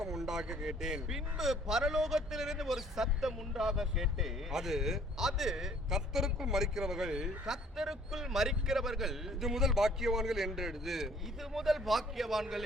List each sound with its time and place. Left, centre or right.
0.0 s a man's voice: centre